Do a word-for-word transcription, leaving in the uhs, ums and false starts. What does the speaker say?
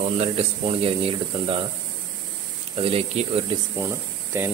ഒന്നര ടീസ്പൂൺ ഞെരിഞ്ഞിലെടുക്കുന്നതാണ്. അതിലേക്ക് ഒരു ടീസ്പൂണ് തേൻ.